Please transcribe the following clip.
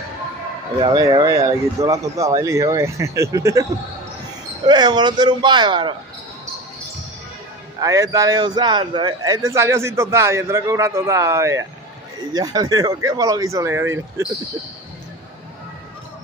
Vea, vea, vea, le quitó la tostada el hijo, vea. Vea, por no tener un bárbaro. Ahí está Leo Santos. Este salió sin tostada y entró con una tostada, vea. Y ya Leo, ¿qué fue lo que hizo Leo? Dile.